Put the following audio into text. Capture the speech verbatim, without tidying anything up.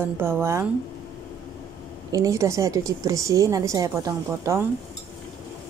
Daun bawang ini sudah saya cuci bersih, nanti saya potong-potong.